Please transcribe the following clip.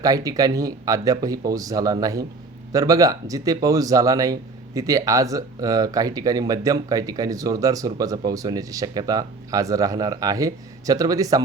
काही ठिकाणी अद्यापही पाऊस झाला नाही. तर बघा, जिथे पाऊस झाला नाही तिथे आज काही ठिकाणी मध्यम, काही ठिकाणी जोरदार स्वरूपाचा पाऊस होण्याची शक्यता आज राहणार आहे. छत्रपती.